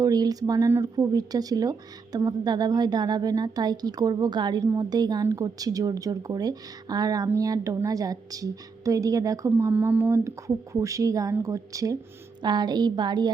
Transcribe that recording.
Reels বানানোর খুব ইচ্ছা ছিল, তোমাদের দাদাভাই দাঁড়াবে না, তাই কি করব, গাড়ির মধ্যেই গান করছি জোর জোর করে। আর আমি আর ডোনা যাচ্ছি। তো এদিকে দেখো মাম্মামও খুব খুশি গান করছে। আর এই বাড়ি।